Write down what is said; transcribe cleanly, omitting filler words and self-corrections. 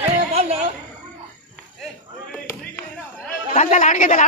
ଚାଲ, ଚାଲ, ଆଣିକେ ଚାଲ।